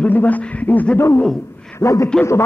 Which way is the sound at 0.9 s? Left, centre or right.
Left.